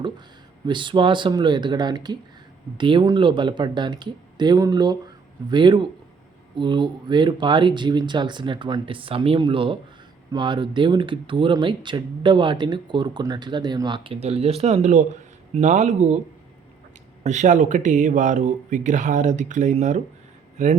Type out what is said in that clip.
విశ్వాసంలో ఎదగడానికి, దేవునిలో బలపడడానికి, దేవునిలో వేరు పారి జీవించాల్సినటువంటి సమయంలో వారు దేవునికి దూరమై చెడ్డ వాటిని కోరుకున్నట్లుగా దేవుని వాక్యం తెలియజేస్తుంది. అందులో 4 విషయాలు. ఒకటి, వారు విగ్రహారాధికులైనారు.